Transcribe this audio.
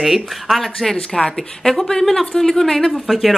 Αλλά ξέρεις κάτι, εγώ περίμενα αυτό λίγο να είναι βαμβακερό.